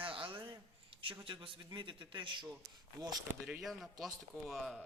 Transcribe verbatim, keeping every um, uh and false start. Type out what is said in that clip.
Але ще хотів би відмітити те, що ложка дерев'яна, пластикова.